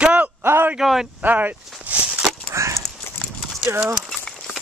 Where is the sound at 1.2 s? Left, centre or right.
Right.